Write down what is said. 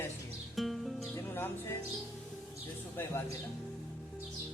છીએ, જેનું નામ છે જશુભાઈ વાઘેલા.